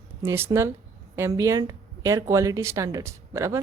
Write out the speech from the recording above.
National Ambient Air Quality Standards, બરાબર.